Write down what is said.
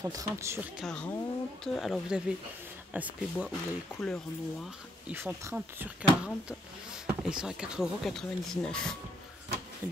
Font 30 sur 40. Alors vous avez aspect bois ou vous avez couleur noire. Ils font 30 sur 40 et ils sont à 4,99 €.